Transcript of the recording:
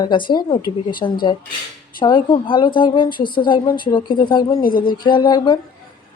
কাছে নোটিফিকেশান যায়। সবাই খুব ভালো থাকবেন, সুস্থ থাকবেন, সুরক্ষিত থাকবেন, নিজেদের খেয়াল রাখবেন।